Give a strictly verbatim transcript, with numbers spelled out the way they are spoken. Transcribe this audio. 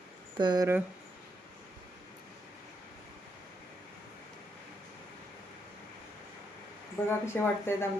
तर बघा कसे वाटत आहेत.